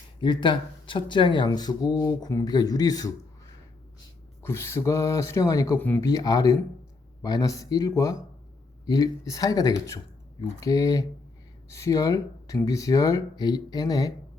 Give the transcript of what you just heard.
일단 첫째 항이 양수고 공비가 유리수, 급수가 수렴하니까 공비 R은 마이너스 1과 1 사이가 되겠죠. 요게 수열, 등비수열 AN의